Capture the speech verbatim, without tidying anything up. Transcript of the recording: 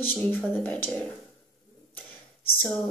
Me for the better. So.